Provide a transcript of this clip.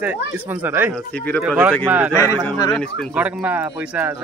Sponsor है। CP र प्रजक्ता घिमिरे चाहिँ आजको मेन स्पोन्सर। गडकमा पैसा।